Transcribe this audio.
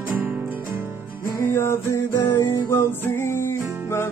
Minha vida é igualzinho a